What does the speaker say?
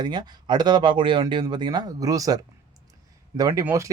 அடுத்ததாக பார்க்கக்கூடிய வண்டி வந்து பார்த்திங்கன்னா க்ரூசர். இந்த வண்டி மோஸ்ட்லி.